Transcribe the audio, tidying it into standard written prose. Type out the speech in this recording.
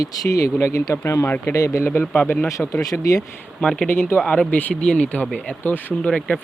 দিচ্ছি। এগুলো কিন্তু আপনারা মার্কেটে অ্যাভেলেবেল পাবেন না 1700 দিয়ে, মার্কেটে কিন্তু আরও বেশি দিয়ে নিতে হবে। এত সুন্দর একটা।